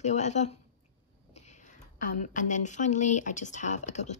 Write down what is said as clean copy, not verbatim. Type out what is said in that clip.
Or whatever. And then finally, I just have a couple of